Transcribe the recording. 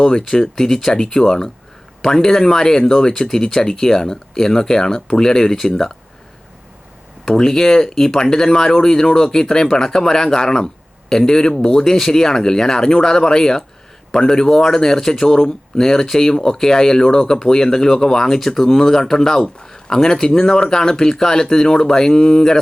വെച്ച് തിരിച്ചടിക്കുവാണ്, പണ്ഡിതന്മാരെ എന്തോ വെച്ച് തിരിച്ചടിക്കുകയാണ് എന്നൊക്കെയാണ് പുള്ളിയുടെ ഒരു ചിന്ത. പുള്ളിക്ക് ഈ പണ്ഡിതന്മാരോടും ഇതിനോടുമൊക്കെ ഇത്രയും പിണക്കം വരാൻ കാരണം എൻ്റെ ഒരു ബോധ്യം ശരിയാണെങ്കിൽ, ഞാൻ അറിഞ്ഞുകൂടാതെ പറയുക, പണ്ടൊരുപാട് നേർച്ചച്ചോറും നേർച്ചയും ഒക്കെയായി എല്ലായിടമൊക്കെ പോയി എന്തെങ്കിലുമൊക്കെ വാങ്ങിച്ച് തിന്നത് കണ്ടിട്ടുണ്ടാവും. അങ്ങനെ തിന്നുന്നവർക്കാണ് പിൽക്കാലത്ത് ഇതിനോട് ഭയങ്കര